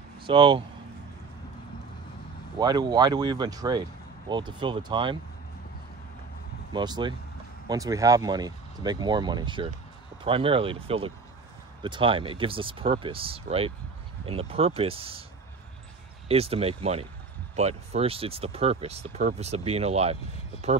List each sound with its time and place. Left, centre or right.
0.2 s speech: centre
2.6 s speech: centre
6.7 s speech: centre
16.3 s speech: right